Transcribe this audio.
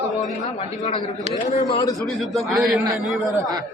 வண்டி வாடகை இருக்குது. மாடு சுழி சுத்தம் கிடையாது. என்ன நீ வேற.